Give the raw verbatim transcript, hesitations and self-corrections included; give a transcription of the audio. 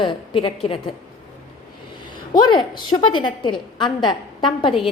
பிறக்கிறது. ஒரு சுப தினத்தில் அந்த தம்பதியின்.